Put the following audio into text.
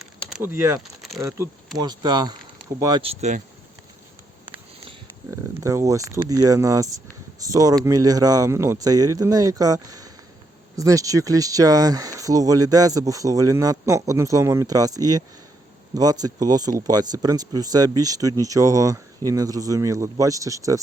Тут можете побачити, де ось тут є у нас 40 мг, ну, це є рідина, яка знищує кліща, флувалідез або флувалінат, ну, одним словом, амітраз, і 20 полосок у пачці. В принципі, все, більше тут нічого і не зрозуміло. Бачите, що це.